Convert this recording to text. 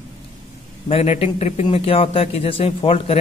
Magnetic tripping में क्या होता है कि जैसे ही फॉल्ट करंट।